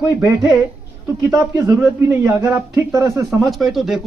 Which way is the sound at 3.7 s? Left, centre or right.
Centre.